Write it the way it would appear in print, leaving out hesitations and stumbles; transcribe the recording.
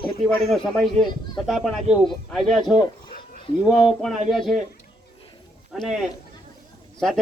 ખેતીવાડીનો સમય છે છતાં પણ આજે આવ્યા છો, યુવાઓ પણ આવ્યા છે અને સાથે.